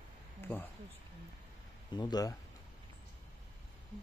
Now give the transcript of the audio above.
Так. Ну да.